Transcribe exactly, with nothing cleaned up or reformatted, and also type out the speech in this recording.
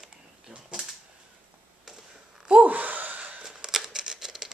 There we go. Whew.